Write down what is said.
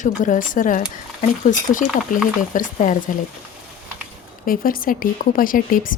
शुभ्र, सरळ आणि खुसखुशीत आपले हे वेफर्स तयार झालेत. वेफर्ससाठी खूप अशा टिप्स.